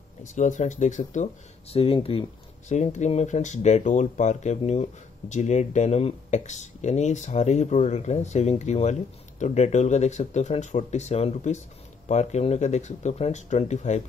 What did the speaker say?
इसके बाद फ्रेंड्स देख सकते हो shaving cream. Shaving cream में friends Dettol, Park Avenue, Gillette, Denim X, यानी ये सारे ही प्रोडक्ट हैं शेविंग क्रीम वाले। तो डेटोल का देख सकते हो friends 47 rupees, park Avenue का देख सकते हो फ्रेंड्स 25।